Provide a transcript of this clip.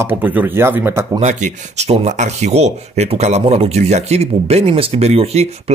Από το Γεωργιάδη με τακουνάκι στον αρχηγό του Καλαμώνα, τον Κυριακίδη, που μπαίνει μες στην περιοχή.